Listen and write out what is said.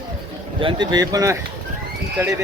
જયંતિભાઈ પણ ચડી.